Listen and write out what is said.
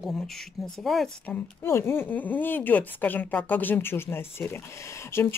Чуть-чуть называется. Там, ну, не идет, скажем так, как жемчужная серия.